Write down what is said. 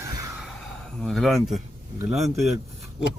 Гляньте, гляньте, як.